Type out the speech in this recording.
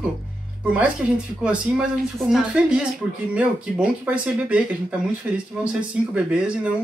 Por mais que a gente ficou assim, mas a gente ficou muito feliz, porque, meu, que bom que vai ser bebê, que a gente tá muito feliz que vão ser 5 bebês e não.